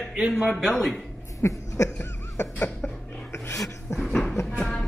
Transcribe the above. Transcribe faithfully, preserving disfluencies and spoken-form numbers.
In my belly.